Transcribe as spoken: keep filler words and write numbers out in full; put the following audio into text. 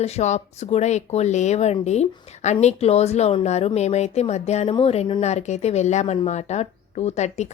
Shops కూడా ఎక్కువ లేవండి, అన్నీ క్లోజ్లో ఉన్నారు. మేమైతే మధ్యాహ్నము రెండున్నరకి అయితే వెళ్ళామన్నమాట. Two thirty.